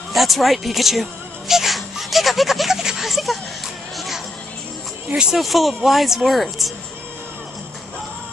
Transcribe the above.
That's right, Pikachu. Pika, Pika, Pika, Pika, Pika, Pika, Pika. You're so full of wise words.